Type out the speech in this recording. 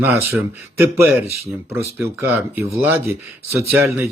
Нашим теперішнім профспілкам і владі соціальний.